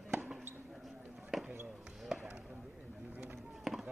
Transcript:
ఏదో బ్యాంక్ ఉంది, మ్యూజియం ఉంది.